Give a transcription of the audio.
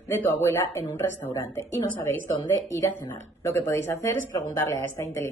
De tu abuela en un restaurante y no sabéis dónde ir a cenar. Lo que podéis hacer es preguntarle a esta inteligencia.